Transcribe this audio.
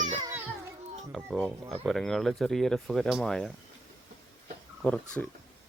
അപ്പോൾ ആ കുരങ്ങുകളുടെ ചെറിയ രസകരമായ കുറച്ച്.